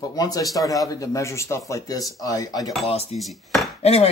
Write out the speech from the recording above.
But once I start having to measure stuff like this, I get lost easy. Anyway.